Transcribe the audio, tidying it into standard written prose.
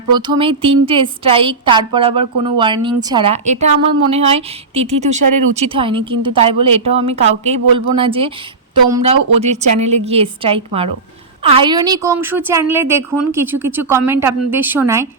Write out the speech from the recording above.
প্রথমেই 3টে স্ট্রাইক, তারপর আবার কোনো ওয়ার্নিং ছাড়া, এটা আমার মনে হয় তিথি তুষারের উচিত হয়নি। কিন্তু তাই বলে এটাও আমি কাউকেই বলবো না যে তোমরাও ওদের চ্যানেলে গিয়ে স্ট্রাইক মারো। আইরনিক অংশু চ্যানেলে দেখুন কিছু কিছু কমেন্ট আপনাদের শোনায়।